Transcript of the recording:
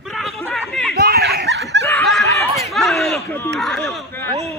Bravo Danny! Bravo!